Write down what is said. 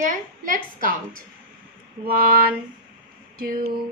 Let's count. 1, 2,